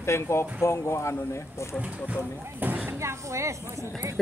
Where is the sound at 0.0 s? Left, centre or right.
Left.